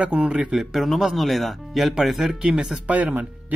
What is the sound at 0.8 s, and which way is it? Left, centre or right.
Speech, centre.